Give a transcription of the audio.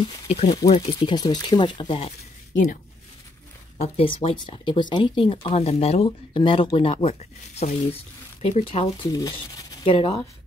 It couldn't work is because there was too much of that, you know, of this white stuff. If it was anything on the metal, the metal would not work. So I used paper towel to get it off.